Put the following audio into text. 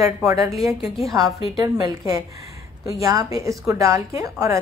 Powder लिया क्योंकि half litre milk है। तो यहाँ पे इसको डाल के और।